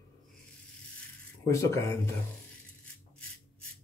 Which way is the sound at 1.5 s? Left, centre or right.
Centre.